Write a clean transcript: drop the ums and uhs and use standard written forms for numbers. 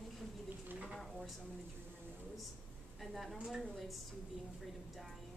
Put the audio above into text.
Can be the dreamer or someone the dreamer knows, and that normally relates to being afraid of dying.